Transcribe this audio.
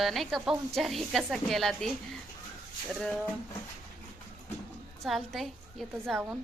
नाही का पाहुणचार कसा केला ती. तर चालतंय, येतो जाऊन.